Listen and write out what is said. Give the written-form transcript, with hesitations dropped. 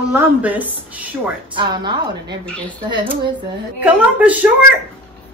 Columbus Short. Oh, no, I would have never guessed that. Who is that? Columbus Short?